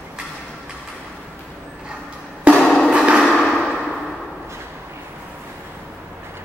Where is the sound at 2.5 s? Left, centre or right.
Right.